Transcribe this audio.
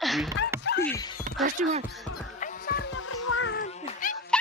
Let's do it. I'm sorry, everyone.